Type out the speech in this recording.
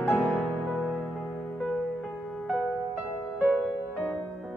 (no speech)